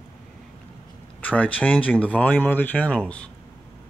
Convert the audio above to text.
Try changing the volume of the channels.